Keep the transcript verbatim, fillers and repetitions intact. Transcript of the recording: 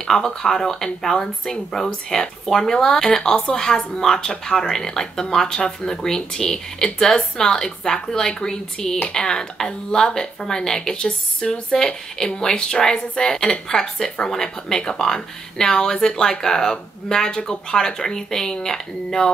Avocado and balancing rose hip formula, and it also has matcha powder in it, like the matcha from the green tea. It does smell exactly like green tea, and I love it for my neck. It just soothes it, it moisturizes it, and it preps it for when I put makeup on. Now, is it like a magical product or anything? No.